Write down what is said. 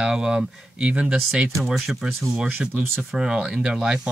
Now, even the Satan worshippers who worship Lucifer in their life.